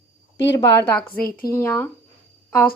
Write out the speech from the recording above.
1 bardak zeytinyağı, 6